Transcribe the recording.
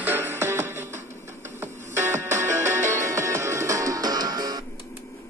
(no speech)